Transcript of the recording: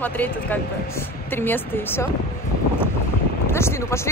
Смотреть тут как бы три места и все. Подожди, ну пошли.